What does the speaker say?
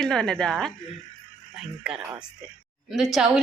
ಅನ್ನದ ಭಯಂಕರ ಅವಸ್ಥೆ. ಒಂದು ಚೌಲಿ.